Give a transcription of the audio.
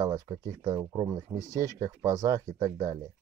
В каких-то укромных местечках, в пазах и так далее.